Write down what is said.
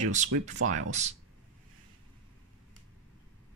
Script files.